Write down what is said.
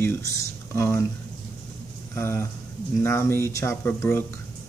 Use on Nami, Chopper, Brook,